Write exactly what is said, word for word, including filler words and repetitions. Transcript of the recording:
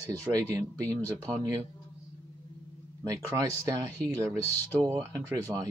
His radiant beams upon you. May Christ our healer restore and revive.